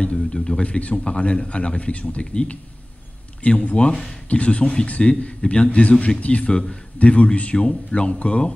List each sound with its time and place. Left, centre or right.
0.2 s speech: centre
0.7 s a man's voice: left